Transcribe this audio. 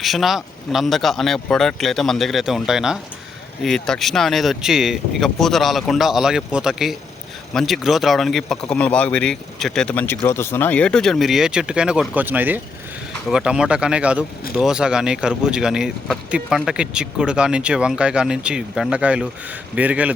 తక్షణ, నందక అనే ప్రోడక్ట్లు అయితే మన దగ్గర అయితే ఉంటాయినా. ఈ తక్షణ అనేది వచ్చి ఇక పూత రాలకుండా, అలాగే పూతకి మంచి గ్రోత్ రావడానికి, పక్క కొమ్మలు బాగా పెరిగి చెట్టు అయితే మంచి గ్రోత్ వస్తున్నా. A to Z మీరు ఏ చెట్టుకైనా కొట్టుకోవచ్చు. ఇది ఒక టమోటా కానే కాదు, దోశ కానీ, కర్బూజ కానీ, ప్రతి పంటకి చిక్కుడు కానించి, వంకాయ కానించి, బెండకాయలు, బీరకాయలు.